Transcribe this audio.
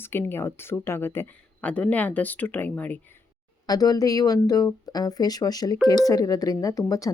ಸ್ಕಿನ್ಗೆ ಯಾವ್ದು ಸೂಟ್ ಆಗುತ್ತೆ ಅದನ್ನೇ ಆದಷ್ಟು ಟ್ರೈ ಮಾಡಿ. ಅದು ಅಲ್ಲದೆ ಈ ಒಂದು ಫೇಸ್ ವಾಶಲ್ಲಿ ಕೇಸರ್ ಇರೋದ್ರಿಂದ ತುಂಬ.